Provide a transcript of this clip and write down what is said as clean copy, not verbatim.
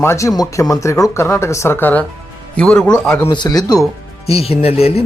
ಮಾಜಿ ಮುಖ್ಯಮಂತ್ರಿಗಳು, ಕರ್ನಾಟಕ ಸರ್ಕಾರ ಇವರುಗಳು ಆಗಮಿಸಲಿದ್ದು, ಈ ಹಿನ್ನೆಲೆಯಲ್ಲಿ.